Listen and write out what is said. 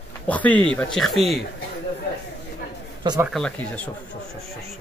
وخفيف هادشي خفيف. شوف تبارك الله كي جا، شوف شوف شوف شوف.